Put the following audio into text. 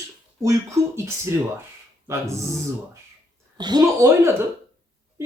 Uyku iksiri var. Bak, zzz var. Bunu oynadım.